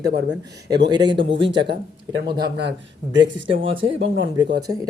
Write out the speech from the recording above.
নিতে পারবেন। এবং এটা কিন্তু মুভিং চাকা, এটার মধ্যে আপনার ব্রেক সিস্টেমও আছে এবং নন ব্রেকও আছে। এটা।